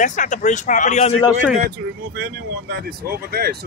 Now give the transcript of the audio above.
That's not the bridge property under those trees. There to remove anyone that is over there. So.